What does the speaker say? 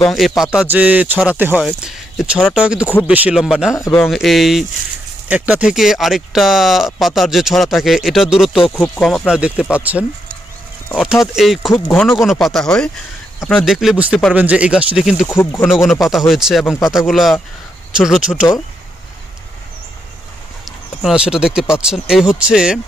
এবং এই পাতা যে ছড়াতে হয়, এই ছড়াটাও কিন্তু খুব বেশি লম্বা না, এবং এই একটা থেকে আরেকটা পাতার যে ছড়া থাকে এটার দূরত্ব খুব কম, আপনারা দেখতে পাচ্ছেন। অর্থাৎ এই খুব ঘন ঘন পাতা হয়, আপনারা দেখলে বুঝতে পারবেন যে এই গাছটিতে কিন্তু খুব ঘন ঘন পাতা হয়েছে এবং পাতাগুলা ছোট ছোট, আপনারা সেটা দেখতে পাচ্ছেন। এই হচ্ছে।